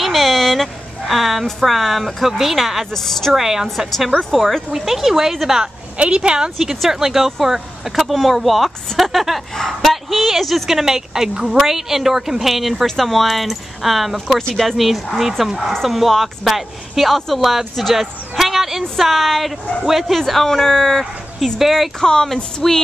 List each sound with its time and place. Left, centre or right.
0.0 s a sound: centre
2.3 s speech: centre
2.9 s a woman's voice: centre
3.3 s speech: centre
4.3 s speech: centre
5.9 s a woman's voice: right; by 21.0 s centre
21.5 s speech: centre
22.0 s a woman's voice: centre